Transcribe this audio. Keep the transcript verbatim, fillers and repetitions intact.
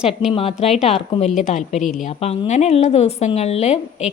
ചട്നി മാത്രമായിട്ട് ആർക്കും വലിയ താല്പര്യമില്ല. അപ്പോൾ അങ്ങനെയുള്ള ദിവസങ്ങളിൽ.